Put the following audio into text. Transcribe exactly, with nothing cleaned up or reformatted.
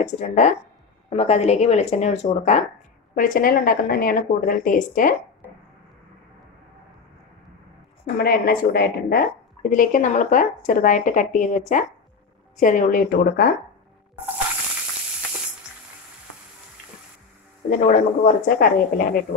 വെച്ചിട്ടുണ്ട്. നമുക്കതിലേക്ക് വെളിച്ചെണ്ണ ഒഴിച്ചു കൊടുക്കാം. വെളിച്ചെണ്ണയിൽ ഉണ്ടാക്കുന്നത് തന്നെയാണ് കൂടുതൽ ടേസ്റ്റ്. നമ്മുടെ എണ്ണ ചൂടായിട്ടുണ്ട്. ഇതിലേക്ക് നമ്മളിപ്പോൾ ചെറുതായിട്ട് കട്ട് ചെയ്ത് വെച്ച ചെറിയ ഉള്ളി ഇട്ട് കൊടുക്കാം. ഇതിന്റെ കൂടെ നമുക്ക് കുറച്ച് കറിവേപ്പില കൂടി ഇട്ട്